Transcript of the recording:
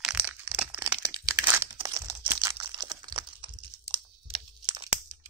(no speech)